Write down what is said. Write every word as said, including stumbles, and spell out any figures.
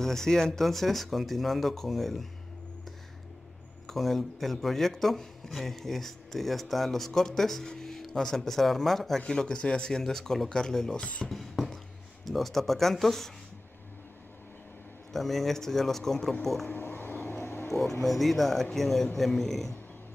Les decía entonces, continuando con el con el, el proyecto, eh, este, ya están los cortes. Vamos a empezar a armar. Aquí lo que estoy haciendo es colocarle los, los tapacantos. También estos ya los compro por, por medida aquí en el, en mi,